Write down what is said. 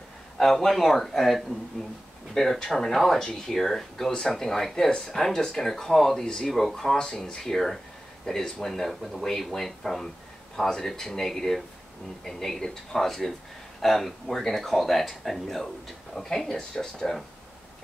One more bit of terminology here goes something like this. I'm just going to call these zero crossings here, that is when the wave went from positive to negative and negative to positive, we're going to call that a node. Okay, it's just